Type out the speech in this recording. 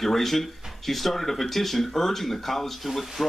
She started a petition urging the college to withdraw.